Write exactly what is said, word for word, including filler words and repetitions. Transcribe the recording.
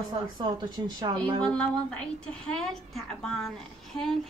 وصل صوتك ان شاء الله. اي والله وضعيتي حيل تعبانة، حيل.